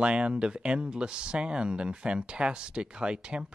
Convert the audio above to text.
Land of endless sand and fantastic high temperatures.